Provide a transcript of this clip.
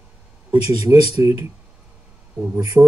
which is listed or referred